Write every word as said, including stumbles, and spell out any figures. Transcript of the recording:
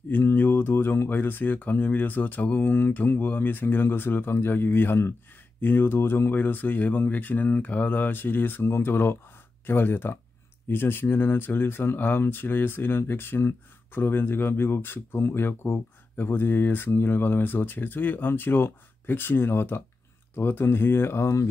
인유두종 바이러스에 감염이 돼서 자궁경부암이 생기는 것을 방지하기 위한 인유두종 바이러스 예방 백신인 가다실이 성공적으로 개발되었다. 이천십 년에는 전립선 암 치료에 쓰이는 백신 프로벤지가 미국 식품의약국 에프디에이의 승인을 받으면서 최초의 암 치료 백신이 나왔다. 또 같은 해에 암